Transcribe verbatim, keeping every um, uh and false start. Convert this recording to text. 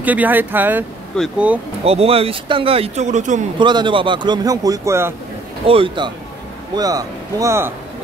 도깨비 하이탈 또 있고. 어, 몽아 여기 식당가 이쪽으로 좀 돌아다녀 봐봐. 그럼 형 보일 거야. 어, 여기 있다. 뭐야, 몽아.